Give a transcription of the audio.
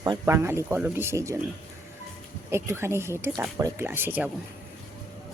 Park বাঙালি colony, সেই জন্য একটুখানি হেঁটে তারপরে ক্লাসে যাব।